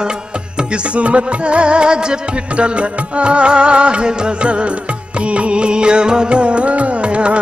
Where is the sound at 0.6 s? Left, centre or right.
Right.